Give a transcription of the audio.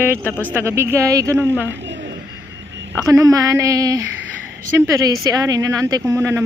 Tapos tagabigay, ganun ba. Ako naman, eh, siyempre si Ari, nanaantay ko muna na.